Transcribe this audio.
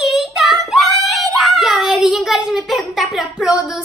Quinta-feira! Galerinha, agora a gente vai perguntar pra produção.